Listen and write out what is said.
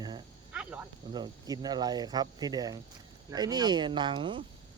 ฮะ ร้อน มันบอกกินอะไรครับพี่แดง ไอ้นี่หนัง